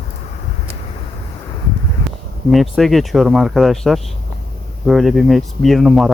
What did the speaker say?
Meps'e geçiyorum arkadaşlar. Böyle bir Maps 1 numara.